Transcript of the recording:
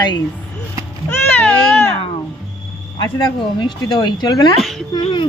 এই নাও। আচ্ছা দেখো মিষ্টি দই চলবে না?